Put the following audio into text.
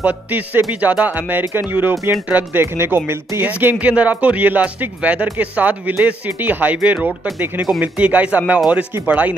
32 से भी ज्यादा American European truck देखने को मिलती है। इस गेम के अंदर आपको रियलिस्टिक वेदर के साथ village, city, highway, road तक देखने को मिलती है। गाइस अब मैं और इसकी बड़ाई।